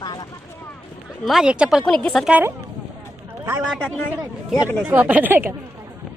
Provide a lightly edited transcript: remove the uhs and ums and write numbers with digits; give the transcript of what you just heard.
माझी एक चप्पल कोणी दिसत काय रे? काय वाटत नाही. कोपऱ्यात आहे का?